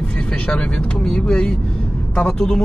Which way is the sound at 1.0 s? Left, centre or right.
Centre.